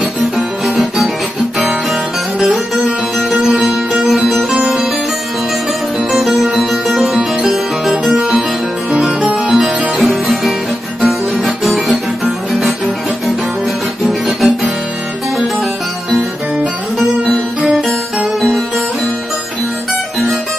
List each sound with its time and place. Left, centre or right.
0.7 s music: centre
1.6 s guitar: centre
2.5 s music: centre
6.1 s music: centre
8.2 s music: centre
9.3 s music: centre
12.5 s guitar: centre
14.0 s music: centre